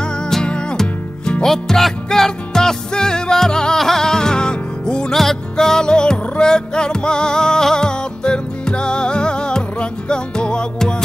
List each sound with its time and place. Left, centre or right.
0.3 s music: centre
5.1 s music: centre